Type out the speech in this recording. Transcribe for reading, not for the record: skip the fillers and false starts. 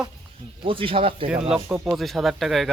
25,000 টাকা। 3,25,000 টাকা।